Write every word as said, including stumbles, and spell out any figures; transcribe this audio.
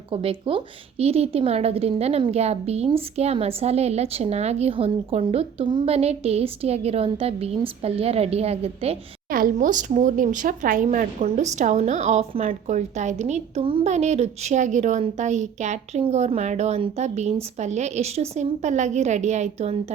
ಮಾಡ್ಕೋಬೇಕು. ಈ ರೀತಿ ಮಾಡೋದ್ರಿಂದ ನಮಗೆ ಆ ಬೀನ್ಸ್ಗೆ ಆ ಮಸಾಲೆ ಎಲ್ಲ ಚೆನ್ನಾಗಿ ಹೊಂದ್ಕೊಂಡು ತುಂಬಾ ಟೇಸ್ಟಿಯಾಗಿರೋವಂಥ ಬೀನ್ಸ್ ಪಲ್ಯ ರೆಡಿ ಆಗುತ್ತೆ. ಆಲ್ಮೋಸ್ಟ್ ಮೂರು ನಿಮಿಷ ಫ್ರೈ ಮಾಡಿಕೊಂಡು ಸ್ಟವ್ನ ಆಫ್ ಮಾಡ್ಕೊಳ್ತಾ ಇದ್ದೀನಿ. ತುಂಬಾ ರುಚಿಯಾಗಿರೋವಂಥ ಈ ಕ್ಯಾಟ್ರಿಂಗ್ ಅವ್ರು ಮಾಡೋ ಅಂಥ ಬೀನ್ಸ್ ಪಲ್ಯ ಎಷ್ಟು ಸಿಂಪಲ್ಲಾಗಿ ರೆಡಿ ಆಯಿತು ಅಂತ.